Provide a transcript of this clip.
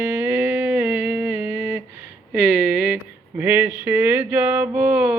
ভেসে যাব।